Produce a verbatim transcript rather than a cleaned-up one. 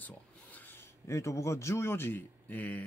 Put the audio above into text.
すわ。えっと、僕はじゅうよじ、えー